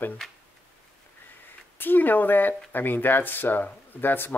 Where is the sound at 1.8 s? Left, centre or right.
Left.